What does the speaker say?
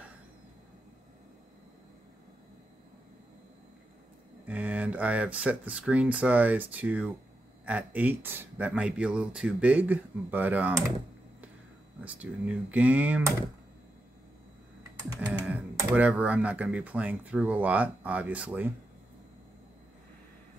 And I have set the screen size to at 8. That might be a little too big, but let's do a new game. And whatever, I'm not going to be playing through a lot, obviously.